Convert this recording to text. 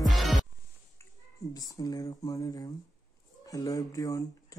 বিসমিল্লাহির রহমানির রহিম। Hello everyone.